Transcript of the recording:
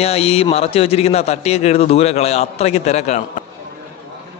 ഈ മറച്ചു വെച്ചിരിക്കുന്ന തട്ടിയൊക്കെ എടുത്ത് ദൂരെ കളയാം, അത്രയ്ക്ക് തിരക്കാണ്.